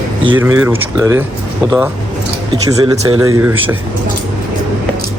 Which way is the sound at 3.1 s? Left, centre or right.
Right.